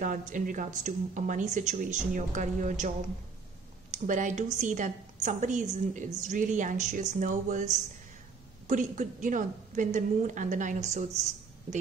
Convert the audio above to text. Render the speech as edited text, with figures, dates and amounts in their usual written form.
in regards to a money situation, your career, job. But I do see that somebody is really anxious, nervous. Could you know, when the Moon and the Nine of Swords,